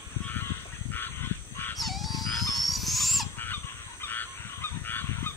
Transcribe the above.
(no speech)